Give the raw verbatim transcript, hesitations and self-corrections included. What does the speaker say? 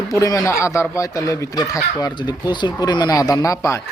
পরিমাণে আদার পায় তাহলে ভিতরে থাকবো, আর যদি প্রচুর পরিমাণে আদার না পায়।